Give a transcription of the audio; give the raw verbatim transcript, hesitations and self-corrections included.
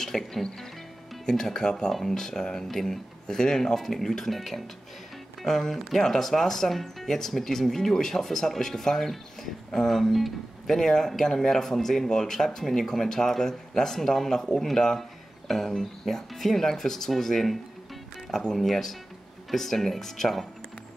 Gestreckten Hinterkörper und äh, den Rillen auf den Elytren erkennt. Ähm, ja, das war's dann jetzt mit diesem Video. Ich hoffe, es hat euch gefallen. Ähm, wenn ihr gerne mehr davon sehen wollt, schreibt es mir in die Kommentare, lasst einen Daumen nach oben da. Ähm, ja, vielen Dank fürs Zusehen, abonniert. Bis demnächst. Ciao.